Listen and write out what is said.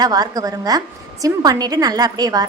வார்க்க வருங்க. சிம் பண்ணிவிட்டு நல்லா அப்படியே.